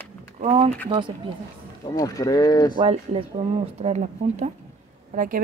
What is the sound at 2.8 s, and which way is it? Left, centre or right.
Speech, right.